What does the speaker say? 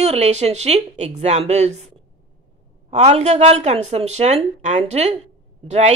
Relationship examples. Alcohol consumption and dry.